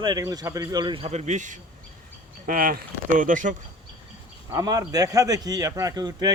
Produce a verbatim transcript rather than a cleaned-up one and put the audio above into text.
এটা কিন্তু সাপের, অলরেডি সাপের বিষ। হ্যাঁ, তো দর্শক, আমার দেখা দেখি আপনারা কেউ।